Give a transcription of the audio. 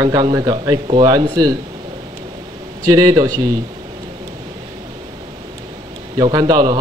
刚刚那个，哎，果然是，这个就是有看到了。